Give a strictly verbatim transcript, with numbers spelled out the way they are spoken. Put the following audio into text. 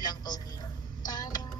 Lang Colgate. Para.